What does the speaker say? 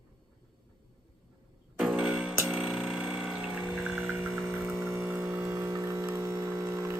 (no speech)